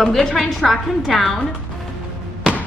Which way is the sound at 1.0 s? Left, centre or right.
Centre.